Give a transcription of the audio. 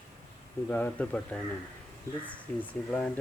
വിഭാഗത്തിൽപ്പെട്ട തന്നെയാണ്. ഇത് CC plant.